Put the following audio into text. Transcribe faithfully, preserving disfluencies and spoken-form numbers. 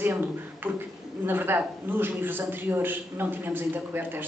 Porque, na verdade, nos livros anteriores não tínhamos ainda coberto esta.